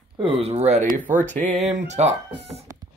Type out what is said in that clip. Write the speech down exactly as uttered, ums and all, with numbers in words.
Who's ready for Team Tux?